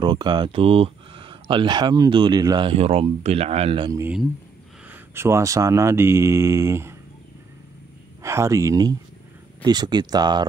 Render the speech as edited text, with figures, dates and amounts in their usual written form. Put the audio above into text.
Wabarakatuh. Alhamdulillahirabbil alamin. Suasana di hari ini di sekitar